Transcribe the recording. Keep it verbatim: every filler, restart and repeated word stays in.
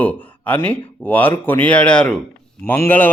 అని వారు కొనియాడారు. మంగళ.